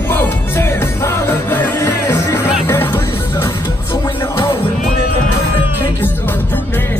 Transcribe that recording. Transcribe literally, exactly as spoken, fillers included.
Four, ten, holla, baby, yeah, she got that pretty stuff. Two in the O and one in the I, that kinky stuff. You nasty.